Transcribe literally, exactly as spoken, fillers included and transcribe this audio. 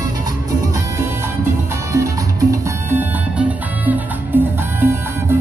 (no speech)